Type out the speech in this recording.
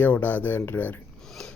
விடாதுன்றார்.